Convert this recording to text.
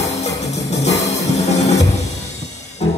(no speech)